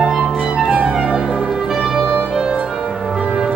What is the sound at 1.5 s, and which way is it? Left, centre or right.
Music, centre.